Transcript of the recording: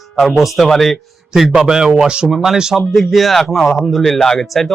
তারপর বসতে পারি ঠিকভাবে ওয়াশরুমে, মানে সব দিক দিয়ে এখন আলহামদুলিল্লাহ আগের চাইতে।